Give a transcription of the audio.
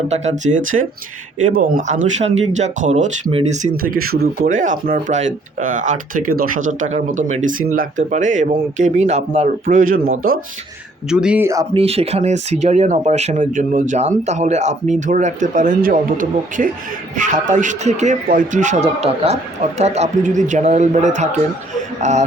টাকা চেয়েছে এবং আনুষঙ্গিক যা খরচ, মেডিসিন থেকে শুরু করে আপনার প্রায় 8 থেকে 10 হাজার টাকার মতো মেডিসিন লাগতে পারে এবং কেবিন আপনার প্রয়োজন মতো। যদি আপনি সেখানে সিজারিয়ান অপারেশনের জন্য যান, তাহলে আপনি ধরে রাখতে পারেন যে অন্ততপক্ষে 27 থেকে 35 হাজার টাকা। অর্থাৎ আপনি যদি জেনারেল বেডে থাকেন,